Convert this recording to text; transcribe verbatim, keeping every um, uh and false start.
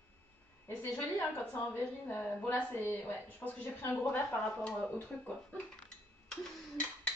Et c'est joli hein, quand c'est en verrine. Bon là c'est... Ouais, je pense que j'ai pris un gros verre par rapport au truc quoi.